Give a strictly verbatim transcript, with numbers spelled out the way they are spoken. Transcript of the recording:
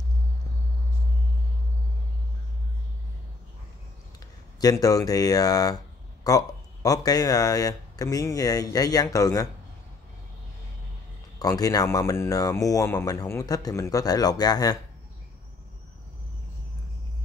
Trên tường thì có ốp cái cái miếng giấy dán tường á. Còn khi nào mà mình mua mà mình không thích thì mình có thể lột ra ha.